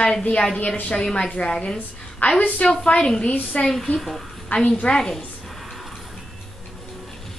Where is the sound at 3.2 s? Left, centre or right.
Left.